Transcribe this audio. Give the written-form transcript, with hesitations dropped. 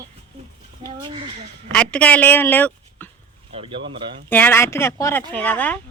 అరటికాయలు ఏం లేవు. అరటికాయ కూర అరటికాయ కదా.